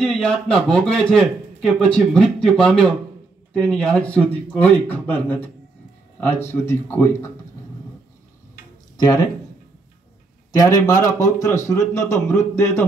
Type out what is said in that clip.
યાતના ભોગવે છે કે પછી મૃત્યુ પામ્યો તેની આજ સુધી કોઈ ખબર નથી, આજ સુધી કોઈ ખબર. ત્યારે મારા પૌત્ર સુરજનો તો મૃતદેહ તો